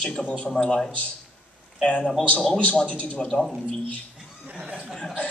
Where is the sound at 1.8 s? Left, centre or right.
Left.